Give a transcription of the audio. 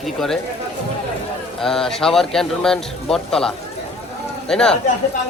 করে সাভার ক্যান্টনমেন্ট বটতলা, তাই না?